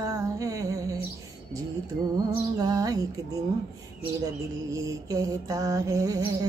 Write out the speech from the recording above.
है, जीतूंगा एक दिन मेरा दिल ये कहता है।